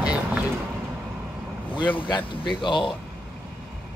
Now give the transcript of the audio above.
Can't shoot. Whoever got the bigger heart.